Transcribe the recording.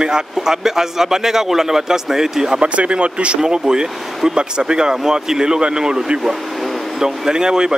Abandaki kaka kolanda batrace na ye te, abakisaki mpe mwa touche moko boye po ebakisa mpe kaka mwa kilelo kaka ndenge olobi quoi. Donc nalingaki boyeba.